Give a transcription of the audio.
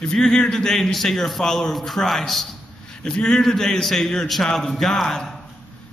If you're here today and you say you're a follower of Christ, if you're here today and say you're a child of God,